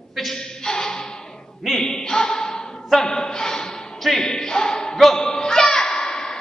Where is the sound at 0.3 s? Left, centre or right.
Left.